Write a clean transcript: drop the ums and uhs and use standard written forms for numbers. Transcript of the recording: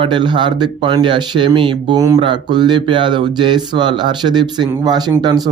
Patel, Hardik Pandya, Shami, Bumrah, Kuldeep Yadav, Jaiswal, Arshdeep Singh, Washington.